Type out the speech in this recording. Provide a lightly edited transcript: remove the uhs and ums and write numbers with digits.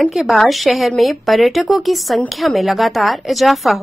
के बाद शहर में पर्यटकों की संख्या में लगातार इजाफा।